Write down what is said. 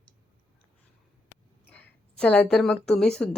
चला तर मग तुम्हीसुद्धा.